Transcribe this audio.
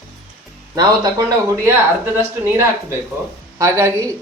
ನಾವು ತಕೊಂಡ ಹುಡಿಯ ಅರ್ಧದಷ್ಟು ನೀರು ಹಾಕಬೇಕು. ಹಾಗಾಗಿ.